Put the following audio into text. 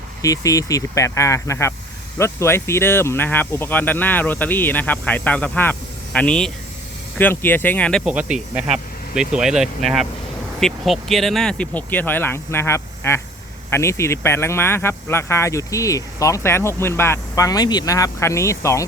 TC 48R นะครับ รถสวยสีเดิมนะครับ อุปกรณ์ด้านหน้าโรตารี่นะครับ ขายตามสภาพ อันนี้ เครื่องเกียร์ใช้งานได้ปกตินะครับ สวยๆเลยนะครับ 16 เกียร์ด้านหน้า 16 เกียร์ถอยหลังนะครับ อ่ะ คันนี้ 48 แรงม้าครับ ราคาอยู่ที่ 260,000 บาท ฟังไม่ผิดนะครับ คันนี้